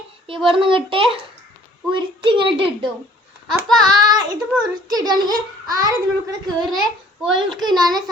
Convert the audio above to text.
ഇവിടുന്ന് ഇങ്ങോട്ട് ഉരുട്ടി ഇങ്ങനെ ഇടും. അപ്പൊ ഇതിപ്പോ ഉരുട്ടിയിടുകയാണെങ്കിൽ ആരതിനുള്ളിൽ കൂടെ കയറി ഓൾക്ക് ഞാൻ.